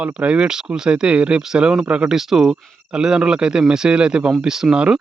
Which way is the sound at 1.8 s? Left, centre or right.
Right.